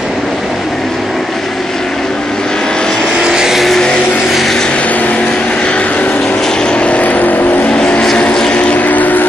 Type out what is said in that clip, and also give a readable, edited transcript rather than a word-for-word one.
(no speech)